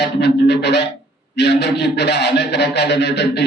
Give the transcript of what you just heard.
డిపార్ట్మెంట్లో కూడా మీ అందరికీ కూడా అనేక రకాలైనటువంటి.